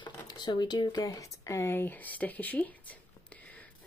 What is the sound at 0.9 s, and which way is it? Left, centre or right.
Speech, left.